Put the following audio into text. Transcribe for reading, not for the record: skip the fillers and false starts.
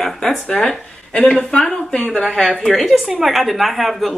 Yeah, that's that. And then the final thing that I have here, it just seemed like I did not have good